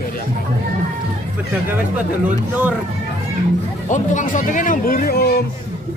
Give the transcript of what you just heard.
Pedagang wis pada luntur. Om tukang syutingnya nang mburi, Om.